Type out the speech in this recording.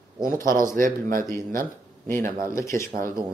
Onu tarazlaya bilmədiyindən nə etməlidir? Keçməlidir.